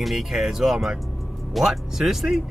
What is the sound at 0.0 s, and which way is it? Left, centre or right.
Speech, centre.